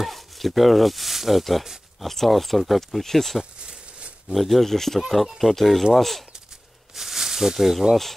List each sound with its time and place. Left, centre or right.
0.0 s speech: centre
3.5 s a sound: right
4.3 s speech: centre
7.0 s speech: centre